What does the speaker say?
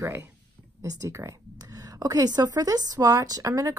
Gray, Misty Gray. Okay, so for this swatch, I'm going to